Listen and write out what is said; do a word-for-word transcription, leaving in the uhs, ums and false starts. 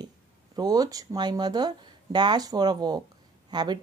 Roj my mother dash for a walk. Habit.